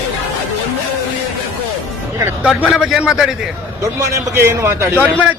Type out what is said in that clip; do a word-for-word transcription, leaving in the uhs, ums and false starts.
ದೊಡ್ಡ ಮನೆ ಬಗ್ಗೆ ಏನ್ ಮಾತಾಡಿದಿ? ದೊಡ್ಡ ಮನೆ ಬಗ್ಗೆ ಏನು ಮಾತಾಡಿ? ದೊಡ್ಡ ಮನೆ.